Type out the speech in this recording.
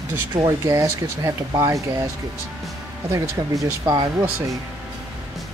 destroy gaskets and have to buy gaskets. I think it's going to be just fine. We'll see.